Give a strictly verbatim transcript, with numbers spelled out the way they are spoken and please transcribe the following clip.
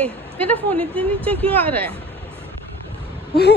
मेरा फोन इतने नीचे क्यों आ रहा है?